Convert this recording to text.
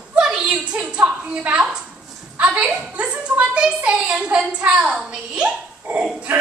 What are you two talking about? Abin, listen to what they say and then tell me. Okay.